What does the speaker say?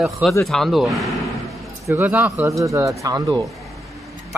盒子长度，纸壳舱盒子的长度。